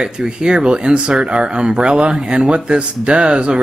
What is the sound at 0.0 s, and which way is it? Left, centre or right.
Speech, centre.